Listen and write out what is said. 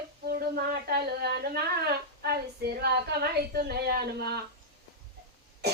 ఎప్పుడు మాటలు అనుమా, అవి శిర్వాకమైతున్నాయి అనుమా.